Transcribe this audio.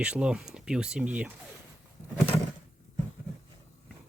Пішло пів сім'ї.